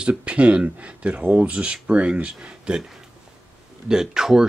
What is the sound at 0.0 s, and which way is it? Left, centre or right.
Speech, centre.